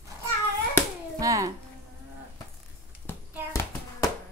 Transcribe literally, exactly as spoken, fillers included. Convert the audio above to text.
হ্যাঁ।